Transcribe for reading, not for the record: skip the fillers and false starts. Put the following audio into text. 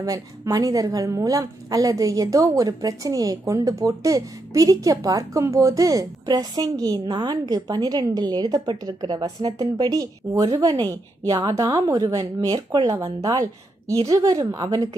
மனிதர்கள் மூலம் அல்லது ஏதோ ஒரு பிரச்சனையை கொண்டு போட்டு பிரிக்க பார்க்கும்போது பிரசங்கி 4:12 எழுதப்பட்டிருக்கிற வசனத்தின்படி, ஒருவனை யாதாம் ஒருவன் மேற்கொள்ள வந்தால் இருவரும் அவனுக்கு